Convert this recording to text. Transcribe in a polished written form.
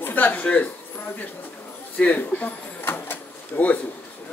6, 7, 8.